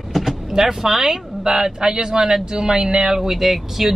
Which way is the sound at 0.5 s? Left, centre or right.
Centre.